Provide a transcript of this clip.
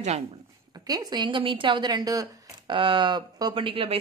Join பண்ணணும். Okay, so எங்கே meet ஆகுது ரெண்டு பெர்பெண்டிகுலர்?